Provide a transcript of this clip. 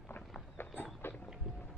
(no speech)